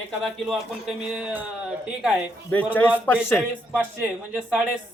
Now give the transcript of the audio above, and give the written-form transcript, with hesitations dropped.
एखादा किलो आपण कमी ठीक आहे. 42,500. 42,500 म्हणजे साडे.